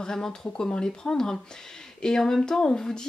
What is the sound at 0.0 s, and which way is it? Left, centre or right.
Speech, centre.